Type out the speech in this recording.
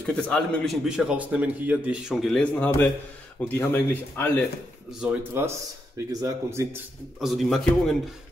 Ich könnte jetzt alle möglichen Bücher rausnehmen hier, die ich schon gelesen habe. Und die haben eigentlich alle so etwas, wie gesagt, und sind, also die Markierungen.